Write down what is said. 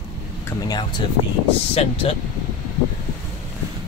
Coming out of the centre.